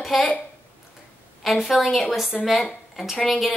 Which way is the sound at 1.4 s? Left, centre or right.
Centre.